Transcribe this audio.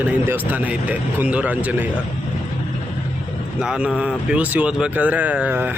ಆಂಜನೇಯನ ದೇವಸ್ಥಾನ ಐತೆ, ಕುಂದೂರು ಆಂಜನೇಯ. ನಾನು PUC ಓದಬೇಕಾದ್ರೆ.